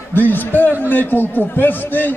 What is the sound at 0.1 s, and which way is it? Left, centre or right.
A man's voice, left.